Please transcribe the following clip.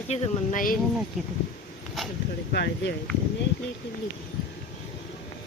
કીધું મને ના એ મેં કીધું. થોડીક વાળી દેવાય તો મેં એટલી એટલી લીધી.